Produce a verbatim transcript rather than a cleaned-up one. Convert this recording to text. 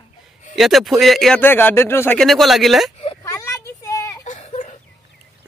ইয়াতে ফু- ইয়াতে গাৰ্ডেনটো চাই কেনেকুৱা লাগিলে? ভাল লাগিছে।